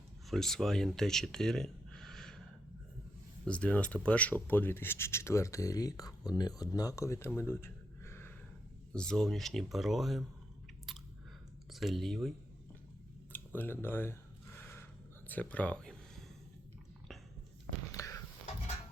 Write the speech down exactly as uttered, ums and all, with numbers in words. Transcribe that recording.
Volkswagen T чотири з дев'яносто першого по дві тисячі четвертий рік. Вони однакові там ідуть. Зовнішні пороги. Це лівий, так виглядає, а це правий.